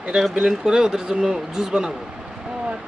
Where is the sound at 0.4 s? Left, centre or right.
Centre.